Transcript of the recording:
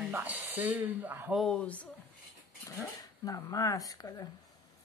Nascendo arroz na máscara.